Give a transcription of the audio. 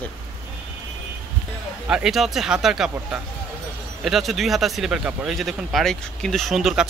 আর এটা হচ্ছে হাতার কাপড়টা, এটা হচ্ছে দুই হাতার স্লিভের কাপড়। এই যে দেখুন পাড়ে কিন্তু সুন্দর কাজ।